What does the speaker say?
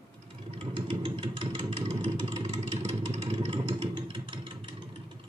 (no speech)